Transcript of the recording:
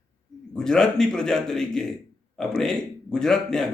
ગુજરાતની પ્રજા તરીકે આપણે ગુજરાતને આગળ.